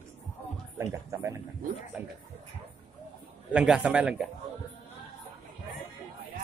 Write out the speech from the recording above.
Lenggah sampai lenggah. Lenggah. Lenggah sampai lenggah.